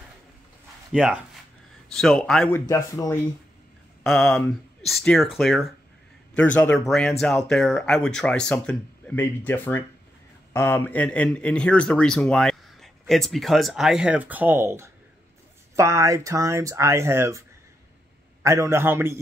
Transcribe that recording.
Yeah. So I would definitely steer clear. There's other brands out there. I would try something maybe different. And here's the reason why. It's because I have called 5 times. I don't know how many.